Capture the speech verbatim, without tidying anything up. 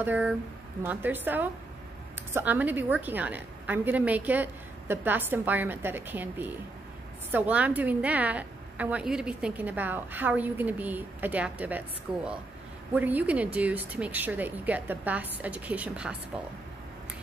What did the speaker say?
Another month or so. So I'm gonna be working on it. I'm gonna make it the best environment that it can be. So while I'm doing that, I want you to be thinking about how are you gonna be adaptive at school? What are you gonna do to make sure that you get the best education possible?